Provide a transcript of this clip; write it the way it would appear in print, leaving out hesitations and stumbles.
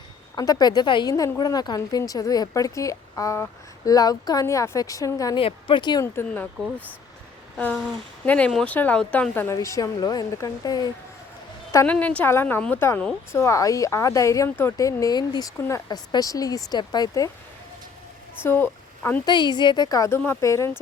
అంత పెద్దది అయ్యిందని కూడా నాకు అనిపించదు. ఎప్పటికీ ఆ లవ్ కానీ అఫెక్షన్ కానీ ఎప్పటికీ ఉంటుంది నాకు. నేను ఎమోషనల్ అవుతాను తన విషయంలో, ఎందుకంటే తనని నేను చాలా నమ్ముతాను. సో ఆ ధైర్యంతో నేను తీసుకున్న ఎస్పెషల్లీ ఈ స్టెప్ అయితే సో అంత ఈజీ అయితే కాదు. మా పేరెంట్స్.